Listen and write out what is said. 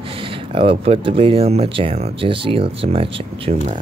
I will put the video on my channel. Jesse to my.